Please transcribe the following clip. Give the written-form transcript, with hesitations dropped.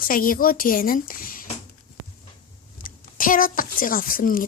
색이고 뒤에는 테러 딱지가 없습니다.